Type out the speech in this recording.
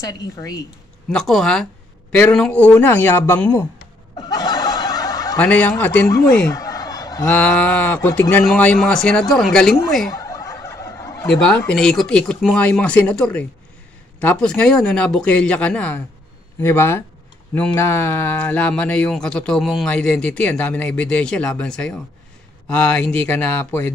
Said inquiry. Nako ha, pero nung una, ang yabang mo. Panay ang attend mo eh. Kung tignan mo nga yung mga senador, ang galing mo eh. 'Di ba? Pinaikot-ikot mo nga yung mga senador eh. Tapos ngayon, no, nabukelya ka na. 'Di ba? Nung nalaman na yung katotoo mong identity, ang dami ng ebidensya laban sa'yo. Hindi ka na pwede.